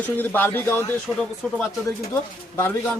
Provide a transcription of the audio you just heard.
কিন্তু Barbie gown থেকে ছোট ছোট বাচ্চাদের কিন্তু বারবি গাউন।